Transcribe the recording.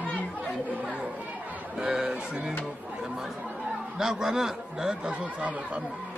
Sini no ɛma so. Na akora na director so saa bɛfa me.